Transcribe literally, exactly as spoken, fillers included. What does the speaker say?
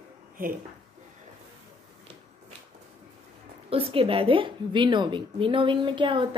है। उसके बाद है विनोविंग। विनोविंग में क्या होता